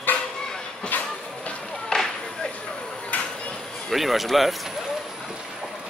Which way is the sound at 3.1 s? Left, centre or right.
Left.